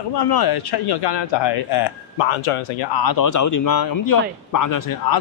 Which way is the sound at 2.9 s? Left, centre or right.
Left.